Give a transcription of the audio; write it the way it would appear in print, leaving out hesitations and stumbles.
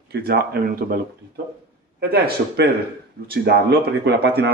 Che già è venuto bello pulito. E adesso per lucidarlo, perché quella patina